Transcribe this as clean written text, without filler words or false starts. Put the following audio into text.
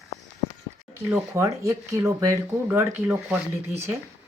Kilo ખોડ, 1 kilo ભેડકું, 1.5 kilo ખોડ લીધી છે.